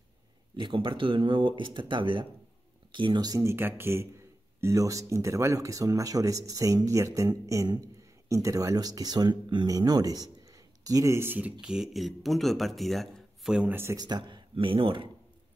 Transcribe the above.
Les comparto de nuevo esta tabla que nos indica que los intervalos que son mayores se invierten en intervalos que son menores. Quiere decir que el punto de partida fue una sexta menor.